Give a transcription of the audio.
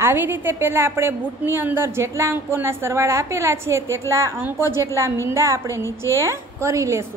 આવી રીતે પહેલાં આપણે બૂટની અંદર જેટલા અંકોના સરવાળા આપેલા છે તેટલા અંકો જેટલા મીંડા આપણે નીચે કરી લેશું.